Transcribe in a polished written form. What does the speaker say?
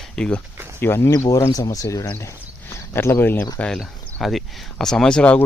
ఇగో ఇవన్నీ బోరన్ సమస్య చూడండి ఎట్లా పగిలినాయి కాయలు. అది ఆ సమస్య రాకూడదు.